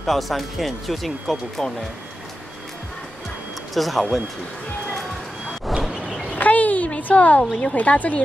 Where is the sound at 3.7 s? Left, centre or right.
Centre.